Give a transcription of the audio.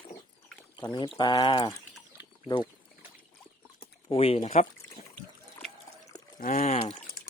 ตอนนี้ปลา ดุก อุยนะครับ